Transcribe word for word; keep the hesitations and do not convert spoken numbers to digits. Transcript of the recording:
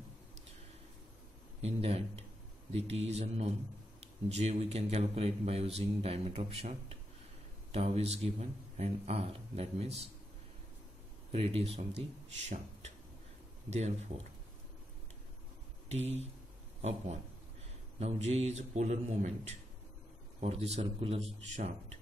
In that the T is unknown, J we can calculate by using diameter of shaft, tau is given, and R, that means radius of the shaft. Therefore T upon, now J is a polar moment for the circular shaft.